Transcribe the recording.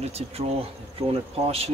To draw, they've drawn it partially.